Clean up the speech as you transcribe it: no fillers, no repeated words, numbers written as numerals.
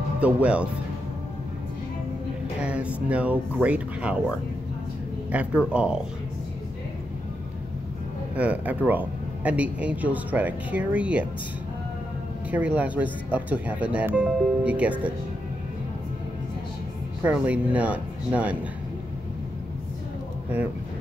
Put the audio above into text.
The wealth has no great power after all. And the angels try to carry Lazarus up to heaven, and you guessed it, apparently none.